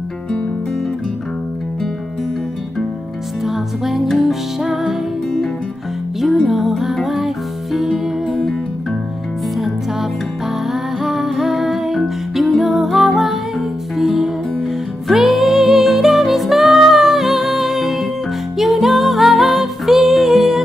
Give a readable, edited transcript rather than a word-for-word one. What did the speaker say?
Stars, when you shine, you know how I feel. Scent of pine, you know how I feel. Freedom is mine, you know how I feel.